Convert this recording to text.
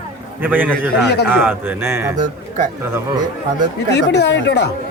ഇനി പയ്യൻ കത്തിച്ചിട്ടാ. ആ, അത് തന്നെ. പതുക്കെ. ഇത്ര സംഭവം. പതുക്കെ. ഈ തീപ്പെട്ടി താഴെ ഇട്ടോടാ.